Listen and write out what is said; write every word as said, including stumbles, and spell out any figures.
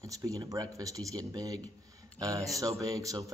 And speaking of breakfast, he's getting big. Uh, so big, so